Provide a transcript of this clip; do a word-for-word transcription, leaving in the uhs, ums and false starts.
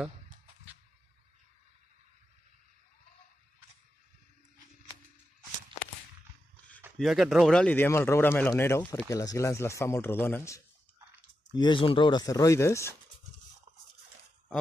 I aquest roure li diem el roure melonero perquè les glans les fa molt rodones. I és un roure cerroides.